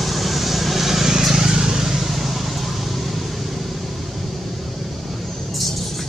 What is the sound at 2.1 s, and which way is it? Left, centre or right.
Vehicle, centre.